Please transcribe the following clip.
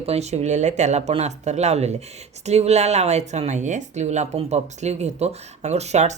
पण शिवलेलं आहे, त्याला पण अस्तर लावलेलं आहे. स्लीवला लावायचं नाही आहे, स्लीवला आपण पप स्लीव घेतो. अगर शॉर्ट.